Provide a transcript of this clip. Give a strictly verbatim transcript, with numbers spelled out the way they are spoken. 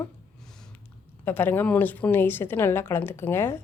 இப்போ பாருங்கள், மூணு ஸ்பூன் நெய் சேர்த்து நல்லா கலந்துக்குங்க.